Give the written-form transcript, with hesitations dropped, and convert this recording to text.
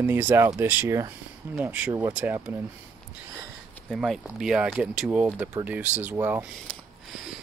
These out this year. I'm not sure what's happening. They might be getting too old to produce as well.